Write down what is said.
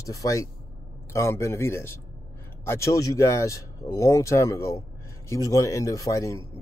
To fight Benavidez. I told you guys a long time ago he was going to end up fighting